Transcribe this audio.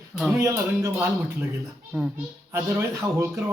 म्हणून याला रंगमहाल म्हटलं गेलं. अदरवाईज हा होळकर.